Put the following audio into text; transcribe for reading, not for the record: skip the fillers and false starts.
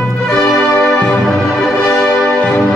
(no speech)